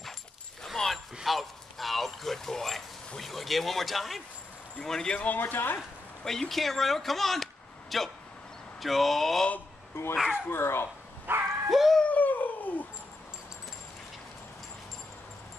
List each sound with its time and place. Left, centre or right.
0.8 s a sound: centre
1.2 s a sound: centre
3.2 s speech: centre
4.7 s speech: centre
5.1 s speech: left
5.4 s speech: left
6.5 s speech: centre
9.9 s speech: left
11.2 s bow-wow: right
11.7 s a sound: centre
12.1 s dog: left